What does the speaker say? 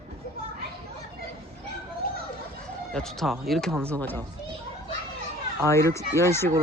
야, 좋다. 이렇게 방송하자. 아, 이렇게 이런 식으로.